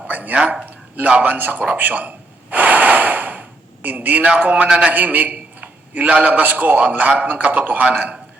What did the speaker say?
Kampanya laban sa korupsyon. Hindi na ako mananahimik, ilalabas ko ang lahat ng katotohanan.